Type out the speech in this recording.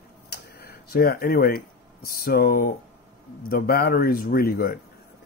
So yeah, anyway, so the battery is really good.